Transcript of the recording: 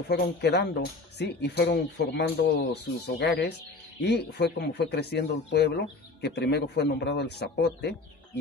Fueron quedando, ¿sí? Y fueron formando sus hogares y fue como fue creciendo el pueblo, que primero fue nombrado El Zapote.